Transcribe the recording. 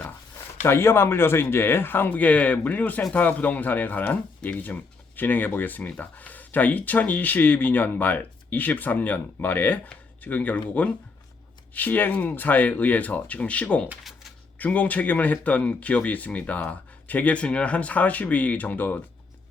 자, 이어 맞물려서 이제 한국의 물류센터 부동산에 관한 얘기 좀 진행해 보겠습니다. 자, 2022년 말, 23년 말에 지금 결국은 시행사에 의해서 지금 시공, 준공 책임을 했던 기업이 있습니다. 재개 순위는 한 40위 정도.